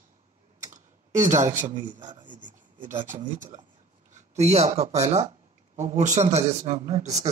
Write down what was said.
इस डायरेक्शन में ये जा रहा है, ये देखिए इस डायरेक्शन में ये चला गया। तो ये आपका पहला पोर्शन था जिसमें हमने डिस्कस।